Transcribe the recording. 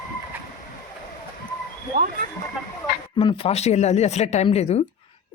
మనం ఫాస్ట్గా వెళ్ళాలి, అసలే టైం లేదు.